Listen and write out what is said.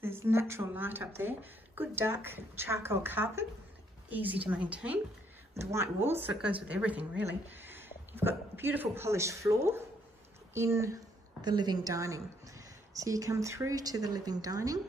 There's natural light up there. Good dark charcoal carpet, easy to maintain, with white walls, so it goes with everything really. You've got beautiful polished floor in the living dining. So you come through to the living dining.